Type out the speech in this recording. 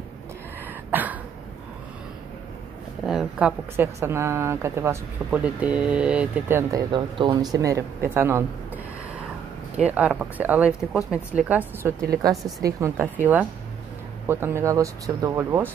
Κάπου ξέχασα να κατεβάσω πιο πολύ τη τέντα εδώ το μεσημέρι πιθανόν. Και άρπαξε. Αλλά ευτυχώς με τις λικάστες, ότι οι λικάστες ρίχνουν τα φύλλα όταν μεγαλώσει ψευδοβολβός.